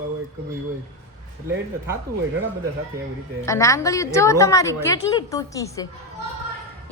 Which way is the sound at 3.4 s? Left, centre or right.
Centre.